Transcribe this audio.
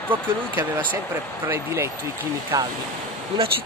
Proprio lui che aveva sempre prediletto i climi caldi. Una città.